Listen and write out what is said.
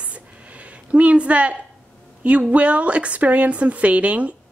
Means that you will experience some fading.